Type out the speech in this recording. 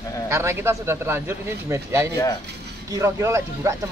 Karena kita sudah terlanjur ini di media ini. Kira-kira lek dibuka.